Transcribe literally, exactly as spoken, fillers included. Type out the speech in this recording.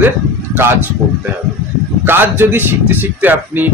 কাজ করতে হবে। কাজ যদি শিখতে শিখতে আপনি